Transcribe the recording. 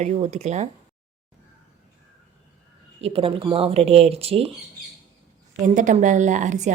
கழுவி ஊற்றிக்கலாம். இப்போ நம்மளுக்கு மாவு ரெடி ஆகிடுச்சி. எந்த டம்ளரில் அரிசி